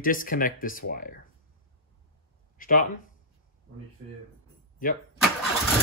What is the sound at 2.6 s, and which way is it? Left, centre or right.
Speech, left.